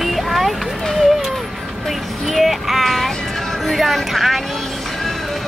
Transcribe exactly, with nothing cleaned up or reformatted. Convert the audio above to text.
We are here. We're here at Udon Thani.